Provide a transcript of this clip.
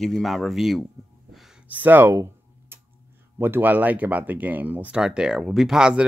Give you my review. So, what do I like about the game? We'll start there. We'll be positive.